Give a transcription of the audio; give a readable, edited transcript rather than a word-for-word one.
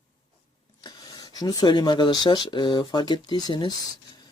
Şunu söyleyeyim arkadaşlar. Fark ettiyseniz.